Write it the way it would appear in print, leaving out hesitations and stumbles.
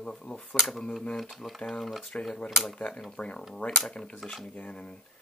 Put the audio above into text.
A little flick of a movement, look down, look straight ahead, whatever like that, and it'll bring it right back into position again, and